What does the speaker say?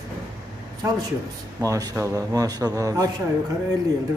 Çalışıyoruz. Maşallah, maşallah abi. Aşağı yukarı 50 yıldır.